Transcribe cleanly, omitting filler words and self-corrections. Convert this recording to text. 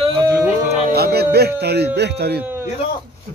Обед беҳтарин, беҳтарин.